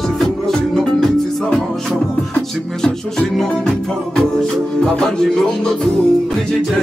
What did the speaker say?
Zvifunga zvinondinzwisa hasha, zvimwe zvacho zvinondipa hasha. Baba, ndinongodzunga.